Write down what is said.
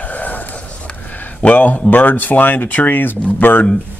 Well, birds flying to trees, bird